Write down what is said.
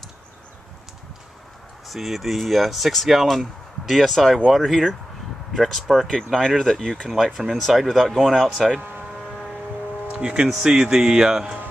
See the 6-gallon DSI water heater, direct spark igniter that you can light from inside without going outside. You can see the